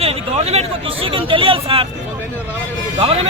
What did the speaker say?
ఇది గవర్నమెంట్ ఒక ఇష్యూ కింద తెలియాలి సార్. గవర్నమెంట్.